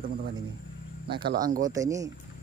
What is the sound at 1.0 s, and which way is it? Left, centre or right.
Speech, right.